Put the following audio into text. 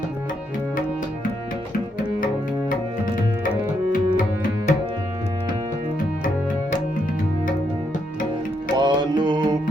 পান।